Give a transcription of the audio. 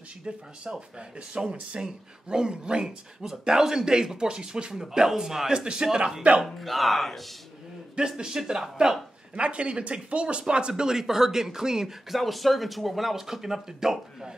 That she did for herself is so insane. Roman Reigns. It was 1,000 days before she switched from the belts. Oh my This the shit that I felt. Gosh. This the shit that I felt. And I can't even take full responsibility for her getting clean because I was serving to her when I was cooking up the dope.